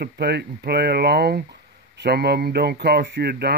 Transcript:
Participate and play along. Some of them don't cost you a dime.